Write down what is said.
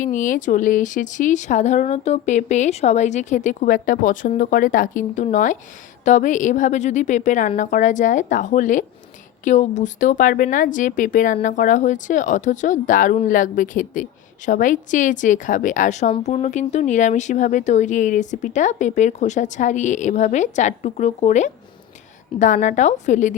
নিয়ে চলে এসেছি। সাধারণত পেঁপে সবাই যে খেতে খুব একটা পছন্দ করে তা কিন্তু নয়, তবে এভাবে যদি পেঁপে রান্না করা যায় তাহলে কেউ বুঝতেও পারবে না যে পেঁপে রান্না করা হয়েছে, অথচ দারুণ লাগবে খেতে, সবাই চেয়ে চেয়ে খাবে। আর সম্পূর্ণ কিন্তু নিরামিষিভাবে তৈরি এই রেসিপিটা। পেঁপের খোসা ছাড়িয়ে এভাবে চার টুকরো করে দানাটাও ফেলে।